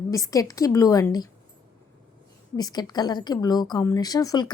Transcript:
బిస్కెట్కి blue అండి. Biscuit కలర్కి blue combination full.